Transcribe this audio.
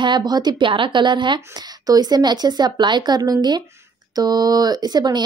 है, बहुत ही प्यारा कलर है। तो इसे मैं अच्छे से अप्लाई कर लूँगी। तो इसे बढ़िया।